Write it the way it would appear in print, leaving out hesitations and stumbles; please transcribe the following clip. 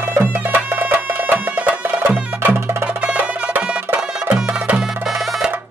(no speech)